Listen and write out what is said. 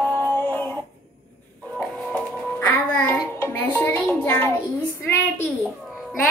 Our measuring jar is ready.